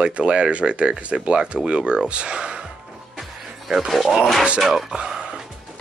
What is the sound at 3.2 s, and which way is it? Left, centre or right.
Music, centre.